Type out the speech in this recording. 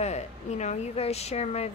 You know, you guys share my